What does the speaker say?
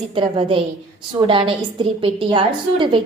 சித்திரவதை. சூடான இஸ்திரி பெட்டியால் சூடு.